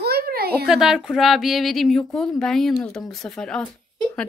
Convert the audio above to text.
O kadar kurabiye vereyim. Yok oğlum, ben yanıldım bu sefer. Al. Hadi.